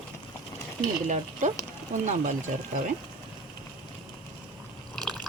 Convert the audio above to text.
ഇനി ഇതിലോട്ട് ഒന്നാം പാൽ ചേർക്കാവേ.